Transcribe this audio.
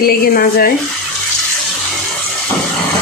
লেগে না যায়।